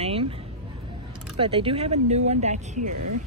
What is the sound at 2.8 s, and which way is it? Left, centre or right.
Speech, right.